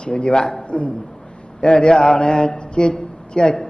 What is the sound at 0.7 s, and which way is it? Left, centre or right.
Speech, left.